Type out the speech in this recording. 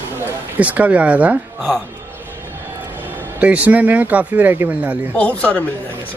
इसका भी आया था। हाँ, तो इसमें भी हमें काफ़ी वैरायटी मिलने वाली है, बहुत सारे मिल जाएंगे सर।